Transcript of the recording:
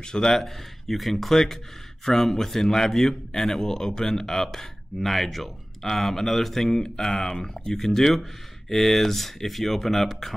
So that you can click from within LabVIEW and it will open up Nigel. Another thing you can do is if you open up